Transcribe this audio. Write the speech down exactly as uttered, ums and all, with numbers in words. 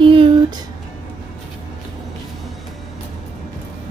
Cute.